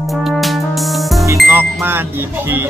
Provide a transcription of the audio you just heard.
กินนอกม่าน EP.